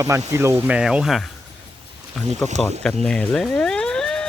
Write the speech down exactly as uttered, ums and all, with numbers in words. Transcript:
ประมาณกิโลแมวค่ะ อันนี้ก็กอดกันแน่แล้ว